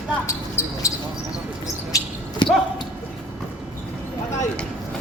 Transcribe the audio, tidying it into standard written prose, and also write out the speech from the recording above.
Patay.